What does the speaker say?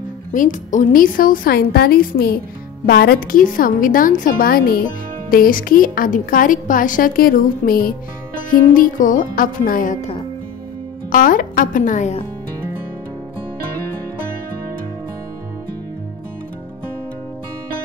Means 1947 में भारत की संविधान सभा ने देश की आधिकारिक भाषा के रूप में हिंदी को अपनाया था और अपनाया।